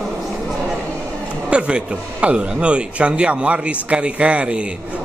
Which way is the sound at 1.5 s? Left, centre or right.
Centre.